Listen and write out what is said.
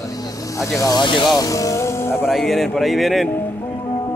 Ha llegado, ha llegado. Ah, por ahí vienen, por ahí vienen.